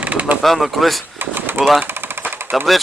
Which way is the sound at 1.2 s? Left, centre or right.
Right.